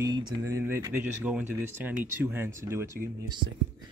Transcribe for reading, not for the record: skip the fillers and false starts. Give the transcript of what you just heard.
Beads, and then they just go into this thing. I need two hands to do it, so give me a second.